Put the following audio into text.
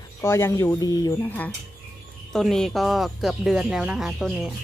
ก็ยังอยู่ดีอยู่นะคะ ต้นนี้ก็เกือบเดือนแล้วนะคะต้นนี้